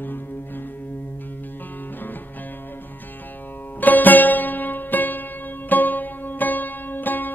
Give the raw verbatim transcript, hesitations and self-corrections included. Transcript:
(no speech)